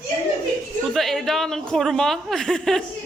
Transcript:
Bu da Eda'nın koruma.